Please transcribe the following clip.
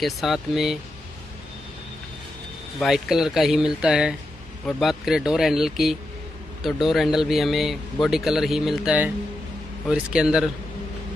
के साथ में वाइट कलर का ही मिलता है। और बात करें डोर हैंडल की, तो डोर हैंडल भी हमें बॉडी कलर ही मिलता है। और इसके अंदर।